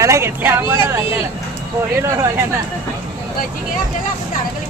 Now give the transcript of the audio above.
घेतले आम्हाला four wheeler वाल्यांना. भजी घे आपल्याला, आपण झाडाखाली.